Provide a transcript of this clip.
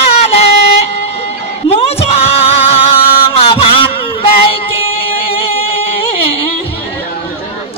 Le mu chuang phan bai ki.